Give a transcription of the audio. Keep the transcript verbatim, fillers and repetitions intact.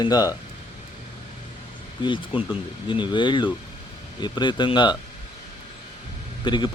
విధంగా పీల్చుకుంటుంది. దీని వేళ్ళు విపరీతంగా పెరిగి.